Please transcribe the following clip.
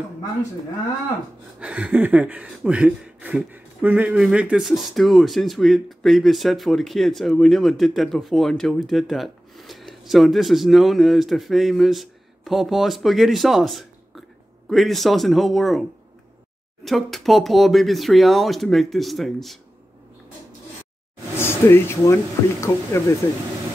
We make this a stew since we babysat for the kids. We never did that before until we did that. So this is known as the famous Pawpaw spaghetti sauce. Greatest sauce in the whole world. It took Pawpaw maybe 3 hours to make these things. Stage one, pre-cook everything.